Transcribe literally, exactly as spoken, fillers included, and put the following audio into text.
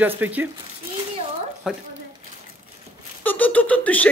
Peki? Biliyoruz. Hadi. Tut tut tut tut düşecek.